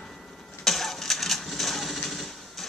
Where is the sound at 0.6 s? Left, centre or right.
Centre.